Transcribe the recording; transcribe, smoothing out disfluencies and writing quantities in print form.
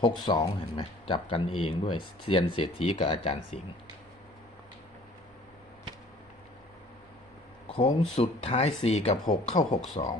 62 เห็นไหมจับกันเองด้วยเซียนเศรษฐีกับอาจารย์สิงห์ โค้งสุดท้าย4กับ6เข้า62